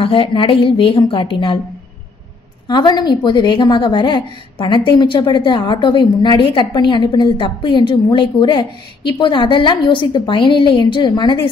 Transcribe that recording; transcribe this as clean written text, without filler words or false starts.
நடையில் வேகம் காட்டினாள். அவனும் இப்போது வேகமாக வர, பணத்தை மிச்சப்படுத்த ஆட்டோவை முன்னாடியே கட் பண்ணி அனுப்பினது தப்பு என்று மூளை கூற, இப்போது அதெல்லாம் யோசித்து பயனில்லை என்று மனதை